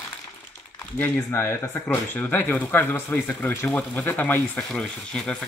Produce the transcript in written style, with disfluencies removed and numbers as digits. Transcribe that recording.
Я не знаю, это сокровище. Вот знаете, вот у каждого свои сокровища. Вот это мои сокровища. Точнее, это